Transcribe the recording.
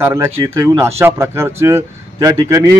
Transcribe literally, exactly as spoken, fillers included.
कार्यालयाच्या इथं येऊन अशा प्रकारचं त्या ठिकाणी.